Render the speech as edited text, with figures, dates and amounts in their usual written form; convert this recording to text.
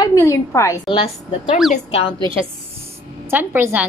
5 million price less the term discount, which is 10%.